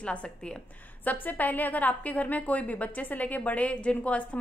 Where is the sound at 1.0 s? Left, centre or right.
Left.